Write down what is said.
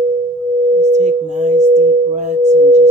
Just take nice deep breaths and just